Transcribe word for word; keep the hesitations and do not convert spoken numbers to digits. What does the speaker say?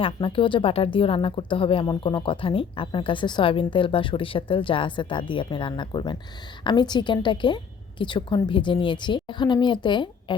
আপনাকেও যে বাটার দিয়েও রান্না করতে হবে এমন কোনো কথা নেই। আপনার কাছে সয়াবিন তেল বা সরিষার তেল যা আছে তা দিয়ে আপনি রান্না করবেন। আমি চিকেনটাকে কিছুক্ষণ ভেজে নিয়েছি। এখন আমি এতে